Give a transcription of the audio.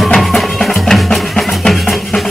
(no speech)